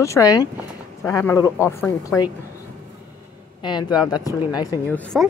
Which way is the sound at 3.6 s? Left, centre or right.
Centre.